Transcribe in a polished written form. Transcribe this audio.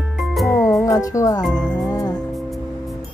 어, 엉아 좋아.